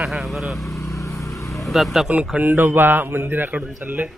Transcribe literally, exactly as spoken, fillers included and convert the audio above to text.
हां, बरोबर. तर आता आपण खंडोबा मंदिराकडून चाललोय.